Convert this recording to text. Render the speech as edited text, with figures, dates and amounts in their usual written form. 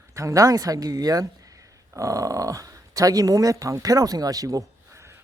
당당하게 살기 위한 자기 몸의 방패라고 생각하시고.